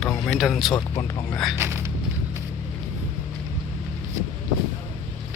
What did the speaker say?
Maintenance work பண்ணுறவங்க.